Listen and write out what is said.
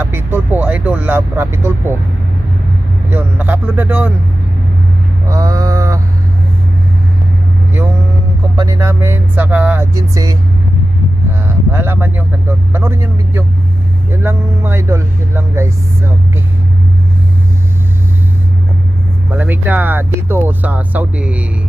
Raffy Tulfo, Idol Raffy Tulfo. Yun, naka-upload na doon. Yung company namin saka agency, malalaman nyo nandun. Panoorin nyo yung video. Yun lang mga idol, yun lang guys. Okay. Malamig na dito sa Saudi.